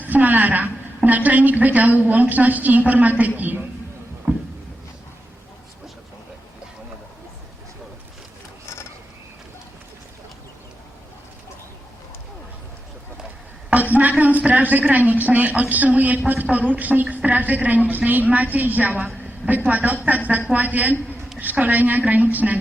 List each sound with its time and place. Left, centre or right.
0.0 s a woman's voice: right
4.3 s a sound: right
13.9 s a woman's voice: right